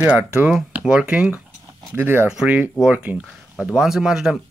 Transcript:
DDR2 working, DDR3 working, but once you match them